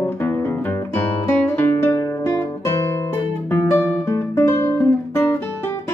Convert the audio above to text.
(no speech)